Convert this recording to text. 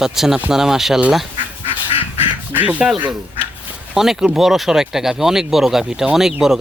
পাচ্ছেন আপনারা মাশাআল্লাহ, বিশাল গরু, অনেক বড় সড়ো একটা গাভী, অনেক বড় গাভীটা, অনেক বড়।